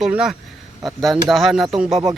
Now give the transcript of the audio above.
Na at dandahan na tong babag.